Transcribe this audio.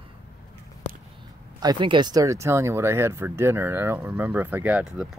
I think I started telling you what I had for dinner, and I don't remember if I got to the point.